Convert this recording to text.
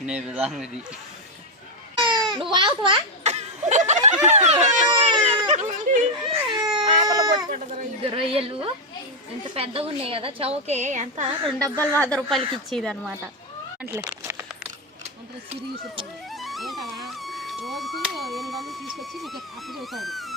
తినే విధానం ఇది. నువ్వు ఆగుతావా? రొయ్యలు ఇంత పెద్దగా ఉన్నాయి కదా, చౌకే ఎంత, 2 డబ్బాలు 100 రూపాయలకి ఇచ్చేది అనమాట. అట్లే. అంటే సిరి ఏంటవా, రోజుకు 800 తీసుకొచ్చి నీకు అప్పు చెబుతాడు.